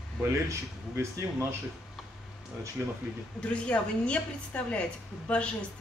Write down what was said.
Болельщиков, угостим наших членов лиги. Друзья, вы не представляете, какой божественный.